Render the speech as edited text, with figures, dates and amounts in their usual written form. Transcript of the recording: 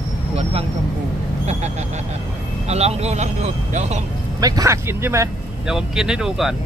สวนวังชมพู เอาลองดูลองดู เดี๋ยวผมไม่กล้ากินใช่ไหมเดี๋ยวผมกินให้ดูก่อน